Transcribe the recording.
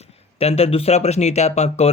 त्यानंतर दुसरा प्रश्न इथे आपण कव्हर.